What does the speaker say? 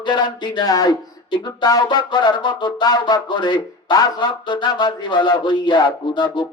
Guarantee নাই। একটু তাওবা করার মতো তাওবা করে পাঁচ ওয়াক্ত নামাজি ওয়ালা হইয়া গুনাহ।